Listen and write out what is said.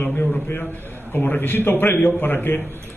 La Unión Europea como requisito previo para que